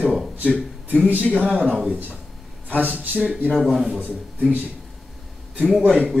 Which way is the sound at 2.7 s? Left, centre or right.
Right.